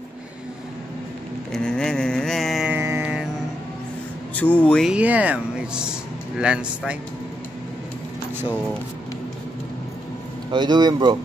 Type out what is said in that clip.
2 a.m. It's lunch time. So, how you doing, bro?